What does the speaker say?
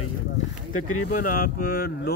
तकरीबन आप 9।